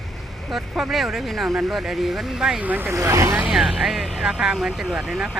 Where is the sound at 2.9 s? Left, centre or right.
Right.